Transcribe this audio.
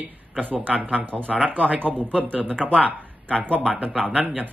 กระทรวงการคลังของสหรัฐก็ให้ข้อมูลเพิ่มเติมนะครับว่าการคว่ำบาตรดังกล่าวนั้นยัง